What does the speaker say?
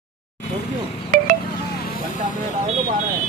घंटा में आएलो बाहर।